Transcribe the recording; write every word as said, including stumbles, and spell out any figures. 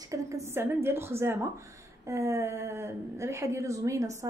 كنستعمل ديال الخزامه، آه الريحة ديالو زوينة الصراحة.